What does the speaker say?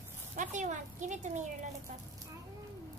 What do you want? Give it to me, your lollipop.